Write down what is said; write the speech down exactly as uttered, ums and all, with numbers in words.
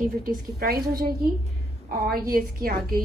Fifty इसकी price हो जाएगी। और ये इसकी आ गई।